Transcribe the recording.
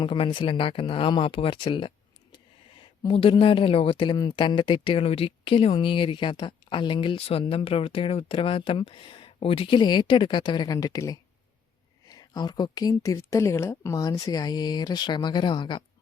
നമുക്ക് മനസ്സിലുണ്ടാക്കുന്ന ആ മാപ്പ് പറച്ചിലിൽ. മുതിർന്നവരുടെ ലോകത്തിലും തൻ്റെ തെറ്റുകൾ ഒരിക്കലും അംഗീകരിക്കാത്ത, അല്ലെങ്കിൽ സ്വന്തം പ്രവൃത്തിയുടെ ഉത്തരവാദിത്തം ഒരിക്കലും ഏറ്റെടുക്കാത്തവരെ കണ്ടിട്ടില്ലേ? അവർക്കൊക്കെയും തിരുത്തലുകൾ മാനസികമായി ഏറെ ശ്രമകരമാകാം.